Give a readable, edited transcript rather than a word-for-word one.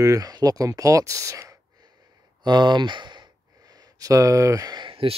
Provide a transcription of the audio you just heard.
Lachlan Potts. So this